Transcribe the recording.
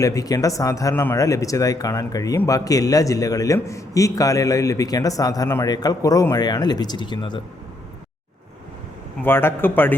ലഭിക്കേണ്ട സാധാരണ മഴ ലഭിച്ചതായി കാണാൻ കഴിയും. ബാക്കി എല്ലാ ജില്ലകളിലും ഈ കാലയളവിൽ ലഭിക്കേണ്ട സാധാരണ മഴയേക്കാൾ കുറവ് മഴയാണ് ലഭിച്ചിരിക്കുന്നത്. വടക്ക്.